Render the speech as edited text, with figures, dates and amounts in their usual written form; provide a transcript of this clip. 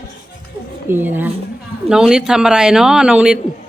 นี่นะ น้องนิดทำอะไรเนาะน้องนิด